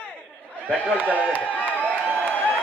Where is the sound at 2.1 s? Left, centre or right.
Left.